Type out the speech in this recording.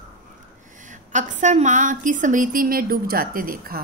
अक्सर माँ की स्मृति में डूब जाते देखा।